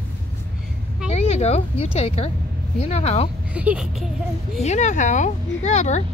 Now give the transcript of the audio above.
Here you go. You take her. You know how. You know how. You grab her.